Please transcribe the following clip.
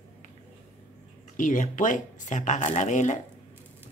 Y después se apaga la vela.